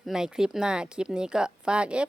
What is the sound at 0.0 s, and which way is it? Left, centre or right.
A woman's voice, centre.